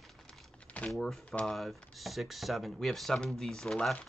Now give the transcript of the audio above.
4, 5, 6, 7. We have 7 of these left.